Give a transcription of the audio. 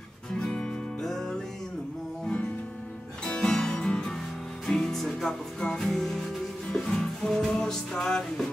Early in the morning beats a cup of coffee for starting.